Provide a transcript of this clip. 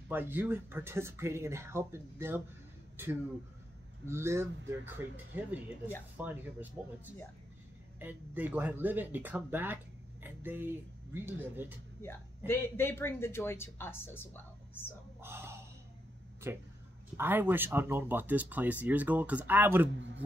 By you participating and helping them to live their creativity in this fun, humorous moments. Yeah. And they go ahead and live it, and they come back and they relive it. Yeah. They bring the joy to us as well. So. Okay. I wish I'd known about this place years ago, because I would have